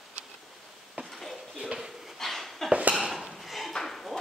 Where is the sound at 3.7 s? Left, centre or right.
Centre.